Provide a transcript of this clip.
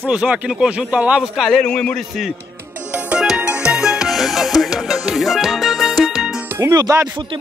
Fluzão aqui no conjunto Olavo Calheiro 1 em Murici. Humildade Futebol.